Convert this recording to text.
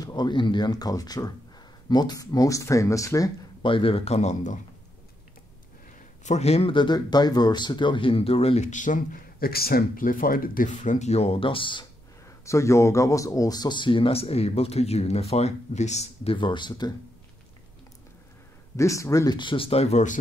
Of Indian culture, most famously by Vivekananda. For him, the diversity of Hindu religion exemplified different yogas. So yoga was also seen as able to unify this diversity. This religious diversity